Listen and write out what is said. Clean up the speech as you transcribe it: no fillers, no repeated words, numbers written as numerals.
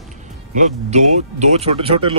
मतलब दो दो छोटे छोटे।